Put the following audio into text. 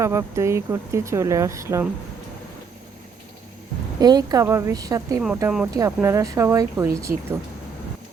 কাবাব তৈরি করতে চলে আসলাম। এই কাবাবের সাথে মোটামুটি আপনারা সবাই পরিচিত।